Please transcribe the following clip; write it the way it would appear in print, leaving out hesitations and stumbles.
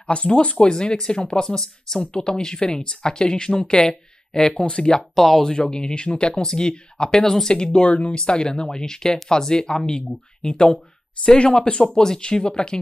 As duas coisas, ainda que sejam próximas, são totalmente diferentes. Aqui a gente não quer conseguir aplauso de alguém, a gente não quer conseguir apenas um seguidor no Instagram, não, a gente quer fazer amigo. Então, seja uma pessoa positiva para quem